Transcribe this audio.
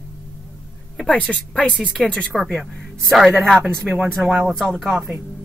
Pisces, Cancer, Scorpio. Sorry, that happens to me once in a while. It's all the coffee.